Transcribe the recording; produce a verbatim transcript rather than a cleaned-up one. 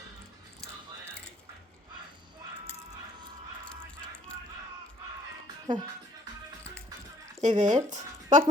Heh. Evet. Bak.